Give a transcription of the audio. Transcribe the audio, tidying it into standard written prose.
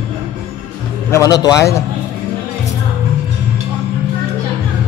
Nya mana tuai nya.